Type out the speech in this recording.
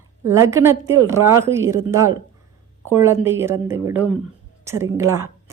லக்னத்தில் ராகு இருந்தால் குழந்தை இறந்துவிடும். சரிங்களா?